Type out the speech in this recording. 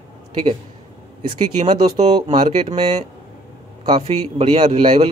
ठीक है। इसकी कीमत दोस्तों मार्केट में काफ़ी बढ़िया रिलायबल।